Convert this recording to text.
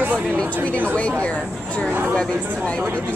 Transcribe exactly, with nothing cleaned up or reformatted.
People are going to be tweeting away here during the Webbies tonight. What do you think?